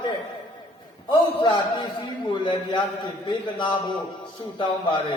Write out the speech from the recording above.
တဲ့ဥစ္စာပစ္စည်းကိုလည်းဘုရားသခင်ပေးသနားဖို့ဆုတောင်းပါတယ်။